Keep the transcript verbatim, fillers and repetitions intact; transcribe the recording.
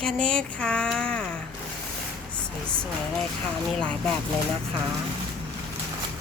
เนศค่ะ สวยๆเลยค่ะ มีหลายแบบเลยนะคะ